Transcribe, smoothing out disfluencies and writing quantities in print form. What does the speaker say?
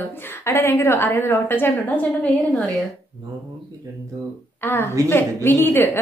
അവിടെ ഞങ്ങൾക്ക് അറിയുന്നൊരു ഓട്ടോ ചേട്ടനുണ്ട്. ആ ചേട്ടന്റെ പേരെന്ന് അറിയോ? വിനീത്.